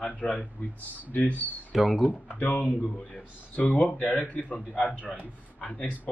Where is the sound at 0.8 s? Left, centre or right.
Left.